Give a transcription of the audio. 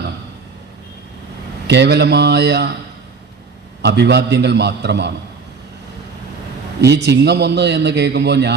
കേവലമായ അഭിവാദ്യങ്ങൾ മാത്രമാണ്. ഈ ചിങ്ങം 1 എന്ന് കേൾക്കുമ്പോൾ ഞാൻ